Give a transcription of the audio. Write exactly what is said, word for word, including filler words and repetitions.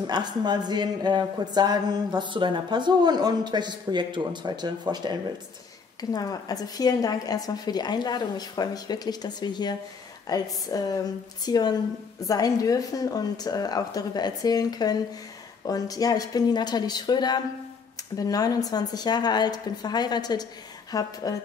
Zum ersten Mal sehen, äh, kurz sagen, was zu deiner Person und welches Projekt du uns heute vorstellen willst. Genau, also vielen Dank erstmal für die Einladung. Ich freue mich wirklich, dass wir hier als ähm, Zion sein dürfen und äh, auch darüber erzählen können. Und ja, ich bin die Nathalie Schröder, bin neunundzwanzig Jahre alt, bin verheiratet, habe äh,